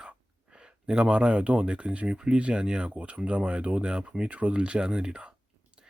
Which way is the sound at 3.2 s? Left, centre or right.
Right.